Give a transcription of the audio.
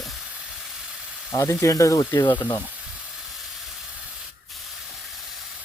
ആദ്യം ചെയ്യേണ്ടത് വെട്ടി ഒഴിവാക്കേണ്ടതാണ്.